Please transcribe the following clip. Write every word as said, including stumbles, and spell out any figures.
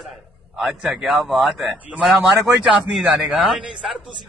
अच्छा, क्या बात है। तो मतलब हमारा कोई चांस नहीं है जाने का, हाँ? नहीं नहीं सर, तुसी।